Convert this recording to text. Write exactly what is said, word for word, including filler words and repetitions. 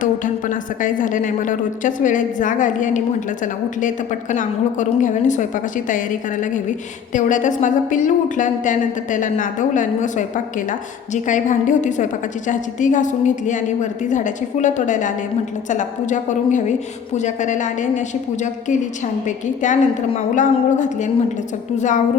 उठन, पण असं काही झालं नाही. मला रोजच्याच वेळेत जाग आली आणि म्हटलं चला उठले तर पटकन आंघोळ करून घ्यावी आणि स्वयंपाकाची तयारी करायला घ्यावी. तेवढ्यातच माझा पिल्लू उठला आणि त्यानंतर त्याला नादवलं आणि मग स्वयंपाक केला. जी काही भांडी होती स्वयंपाकाची, चहाची, ती घासून घेतली आणि वरती झाडाची फुलं तोडायला आले. म्हटलं चला पूजा करून घ्यावी. पूजा करायला आले आणि अशी पूजा केली छानपैकी. त्यानंतर माऊला आंघोळ घातली आणि म्हटलं चल तुझं आवरून.